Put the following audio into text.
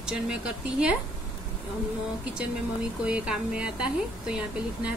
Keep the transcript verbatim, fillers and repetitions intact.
Kitchen में करती है, किचन में मम्मी को ये काम में आता है, तो यहाँ पे लिखना है।